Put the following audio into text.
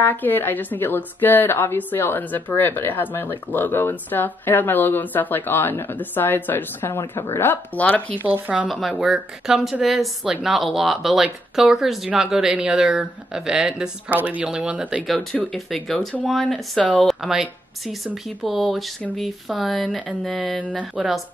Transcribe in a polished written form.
Jacket. I just think it looks good. Obviously I'll unzipper it, but it has my like logo and stuff. It has my logo and stuff like on the side, so I just kind of want to cover it up. A lot of people from my work come to this, like not a lot, but like coworkers do not go to any other event. This is probably the only one that they go to if they go to one. So I might see some people, which is gonna be fun. And then what else?